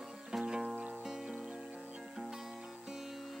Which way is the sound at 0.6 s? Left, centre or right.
Right.